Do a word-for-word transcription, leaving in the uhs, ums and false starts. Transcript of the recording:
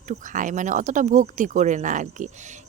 একটু খায়, মানে অতটা ভক্তি করে না আর কি।